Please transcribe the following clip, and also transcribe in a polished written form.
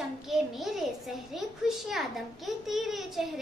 चमके मेरे सहरे, खुशियाँ दमके तेरे चेहरे।